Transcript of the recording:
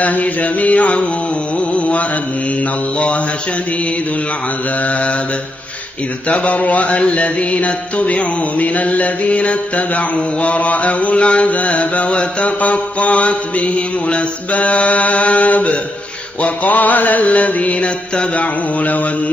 جميعا وأن الله شديد العذاب. إذ تبرأ الذين اتبعوا من الذين اتبعوا ورأوا العذاب وتقطعت بهم الأسباب. وقال الذين اتبعوا لو.